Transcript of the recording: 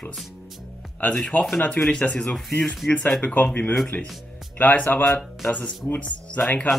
Also ich hoffe natürlich, dass ihr so viel Spielzeit bekommt wie möglich. Klar ist aber, dass es gut sein kann,